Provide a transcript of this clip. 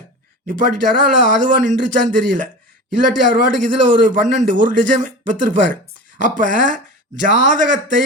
நிப்பாட்டிட்டாரா இல்லை அதுவாக நின்றுச்சான்னு தெரியல. இல்லாட்டி அவர் வாட்டுக்கு இதில் ஒரு 12 ஒரு டஜன் பெற்றிருப்பார். அப்போ ஜாதகத்தை